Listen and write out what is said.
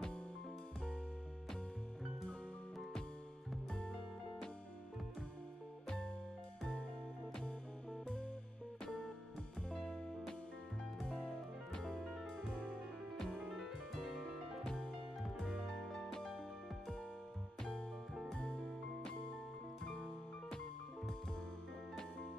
(no speech)